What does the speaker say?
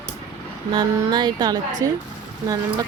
നന്നായി തിളച്ച് നമ്മുടെ.